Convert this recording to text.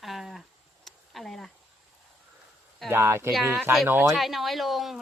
อะไรล่ะ ยาเคมีใช้น้อย ใช้น้อยลง